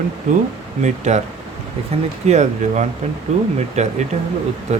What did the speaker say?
2 metre. এখানে কি আসবে? 1.2 মিটার। এটা হলো উত্তর।